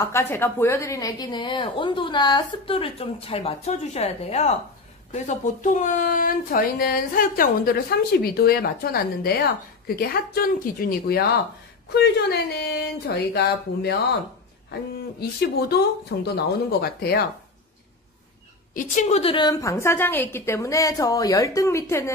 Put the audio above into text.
아까 제가 보여드린 애기는 온도나 습도를 좀 잘 맞춰주셔야 돼요. 그래서 보통은 저희는 사육장 온도를 32도에 맞춰놨는데요. 그게 핫존 기준이고요. 쿨존에는 저희가 보면 한 25도 정도 나오는 것 같아요. 이 친구들은 방사장에 있기 때문에 저 열등 밑에는